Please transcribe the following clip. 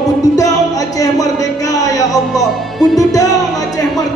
Beuteudong Aceh merdeka, ya Allah. Beuteudong Aceh merdeka.